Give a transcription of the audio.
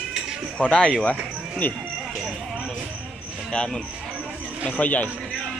พอได้อยู่วะ นี่ ตะกร้านุ่น ไม่ค่อยใหญ่